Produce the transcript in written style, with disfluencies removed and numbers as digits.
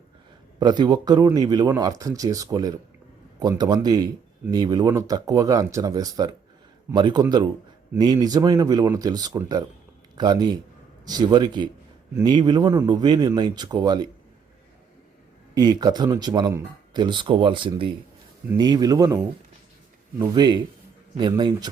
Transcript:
ప్రతి ఒక్కరూ నీ విలువను అర్థం చేసుకోలేరు. కొంతమంది నీ విలువను తక్కువగా అంచనా వేస్తారు. మరికొందరు నీ నిజమైన విలువను తెలుసుకుంటారు. కానీ చివరికి నీ విలువను నువ్వే నిర్ణయించుకోవాలి. ఈ కథ నుంచి మనం తెలుసుకోవాల్సింది, నీ విలువను నువ్వే నిర్ణయించు.